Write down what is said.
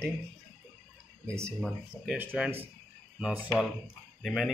Decimal. Okay students, now solve remaining.